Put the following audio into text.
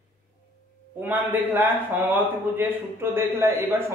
প্রমাণ দেখলা, সমবাহু ত্রিভুজের সূত্র দেখলা। এবার।